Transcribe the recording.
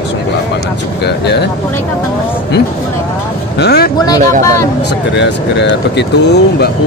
Langsung ke lapangan juga ya. Mulai kapan, Mas? Hmm? Mulai kapan? Hah? Mulai kapan? Segera, segera. Begitu Mbak.